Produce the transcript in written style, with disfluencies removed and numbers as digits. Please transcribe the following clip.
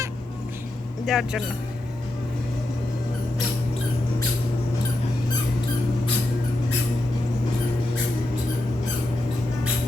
দেওয়ার জন্য।